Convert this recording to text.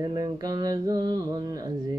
لظلم عظيم.